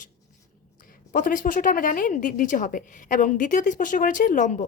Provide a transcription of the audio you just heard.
প্রথম স্পর্শটা আমরা জানি নিচে হবে এবং দ্বিতীয়ত স্পর্শ করেছে লম্ব।